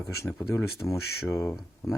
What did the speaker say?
Також не подивлюсь, тому що вона.